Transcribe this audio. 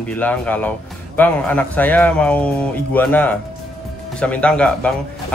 Bilang kalau, "Bang, anak saya mau iguana, bisa minta nggak, Bang?"